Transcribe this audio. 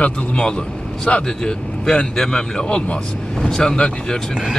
Yaşatılmalı. Sadece ben dememle olmaz. Sen de diyeceksin öyle.